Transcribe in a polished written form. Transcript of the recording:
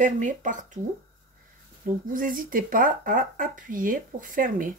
Fermez partout. Donc vous n'hésitez pas à appuyer pour fermer.